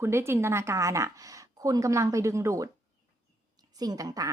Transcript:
คุณได้จินตนาการอะคุณกำลังไปดึงดูด สิ่งต่าง